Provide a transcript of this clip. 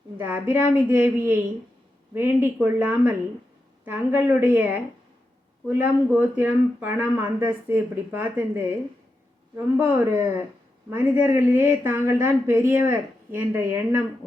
இந்த அபிராமி தேவியை வேண்டிக் கொள்ளாமல் தங்களுடைய குலம், கோத்திரம், பணம், அந்தஸ்து இப்படி பார்த்துட்டு ரொம்ப ஒரு மனிதர்களிலே தாங்கள் தான் பெரியவர் என்ற எண்ணம்.